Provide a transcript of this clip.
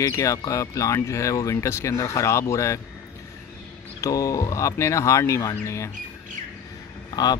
कि आपका प्लांट जो है वो विंटर्स के अंदर ख़राब हो रहा है, तो आपने ना हार नहीं माननी है। आप।